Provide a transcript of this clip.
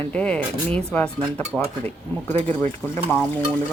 అంటే నీసు వాసన అంతా పోతుంది. ముక్కు దగ్గర పెట్టుకుంటే మామూలుగా.